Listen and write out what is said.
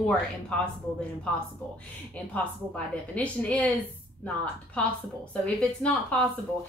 More impossible than impossible. Impossible by definition is not possible. So if it's not possible,